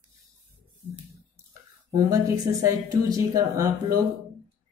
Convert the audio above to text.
Homework exercise 2G का आप लोग।